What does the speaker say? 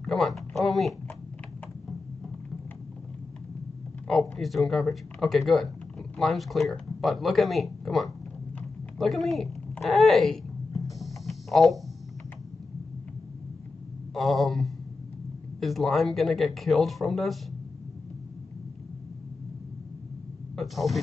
Come on, follow me. Oh, he's doing garbage. Okay, good. Lime's clear. But look at me. Come on. Look at me. Hey! Oh. Is Lime gonna get killed from this? Let's hope he